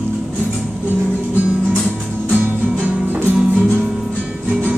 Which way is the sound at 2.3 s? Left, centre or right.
Right.